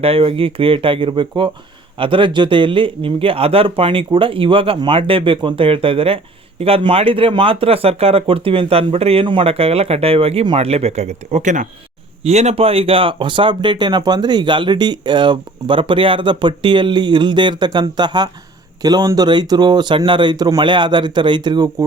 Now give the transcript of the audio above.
ಕಡ್ಡಾಯವಾಗಿ ಕ್ರಿಯೇಟ್ ಆಗಿರಬೇಕು. ಅದರ ಜೊತೆಯಲ್ಲಿ ನಿಮಗೆ ಆಧಾರ್ ಪಾಣಿ ಕೂಡ ಇವಾಗ ಮಾಡಲೇಬೇಕು ಅಂತ ಹೇಳ್ತಾ ಇದ್ದಾರೆ. ಈಗ ಅದು ಮಾಡಿದರೆ ಮಾತ್ರ ಸರ್ಕಾರ ಕೊಡ್ತೀವಿ ಅಂತ ಅಂದ್ಬಿಟ್ರೆ ಏನು ಮಾಡೋಕ್ಕಾಗಲ್ಲ, ಕಡ್ಡಾಯವಾಗಿ ಮಾಡಲೇಬೇಕಾಗುತ್ತೆ. ಓಕೆನಾ? ಏನಪ್ಪ ಈಗ ಹೊಸ ಅಪ್ಡೇಟ್ ಏನಪ್ಪ ಅಂದರೆ, ಈಗ ಆಲ್ರೆಡಿ ಬರ ಪರಿಹಾರದ ಪಟ್ಟಿಯಲ್ಲಿ ಇಲ್ಲದೇ ಇರತಕ್ಕಂತಹ ಕೆಲವೊಂದು ರೈತರು, ಸಣ್ಣ ರೈತರು, ಮಳೆ ಆಧಾರಿತ ರೈತರಿಗೂ ಕೂಡ.